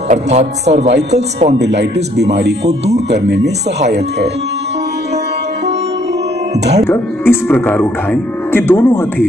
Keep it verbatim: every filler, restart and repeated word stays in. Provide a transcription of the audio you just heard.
अर्थात cervical spondylitis बीमारी को दूर करने में सहायक है। धड़ इस प्रकार उठाएं कि दोनों हथेली।